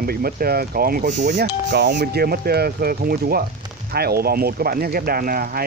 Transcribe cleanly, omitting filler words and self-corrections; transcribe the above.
Bị mất có ong có chúa nhé, có ong bên kia mất không có chúa ạ. Hai ổ vào một các bạn nhé, ghép đàn hai.